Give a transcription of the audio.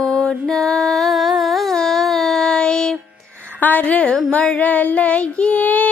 அருமழலையே.